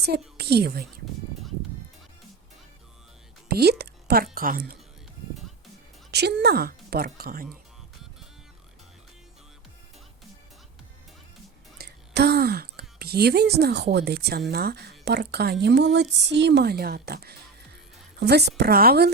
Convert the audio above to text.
Півень? Під парканом чи на паркані? Так, півень знаходиться на паркані. Молодці, малята. Ви справилися.